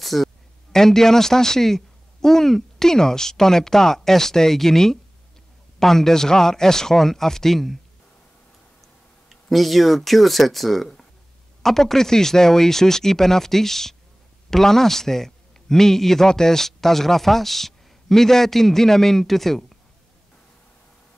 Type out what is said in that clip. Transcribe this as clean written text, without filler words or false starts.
Ἐν τῇ ἀναστάσει οὖν τίνος τῶν ἑπτὰ ἔσται γυνή; Πάντες γὰρ ἔσχον αὐτήν. 29節。 Ἀποκριθεὶς δὲ ὁ Ἰησοῦς εἶπεν αὐτοῖς· Πλανᾶσθε, μὴ εἰδότες τὰς γραφάς, μηδὲ τὴν δύναμιν τοῦ Θεοῦ.